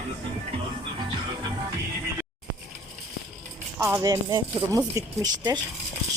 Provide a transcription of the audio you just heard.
AVM turumuz bitmiştir.